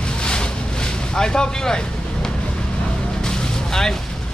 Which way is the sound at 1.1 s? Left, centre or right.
Centre.